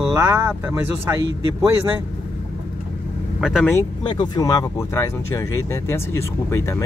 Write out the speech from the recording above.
Lá, mas eu saí depois, né? Mas também, como é que eu filmava por trás? Não tinha jeito, né? Tem essa desculpa aí também.